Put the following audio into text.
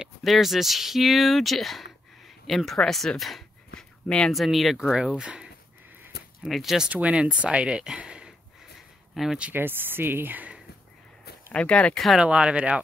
There's this huge, impressive manzanita grove, and I just went inside it. And I want you guys to see. I've got to cut a lot of it out.